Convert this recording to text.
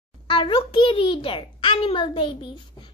A rookie reader, animal babies.